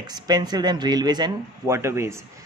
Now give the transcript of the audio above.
Expensive than railways and waterways.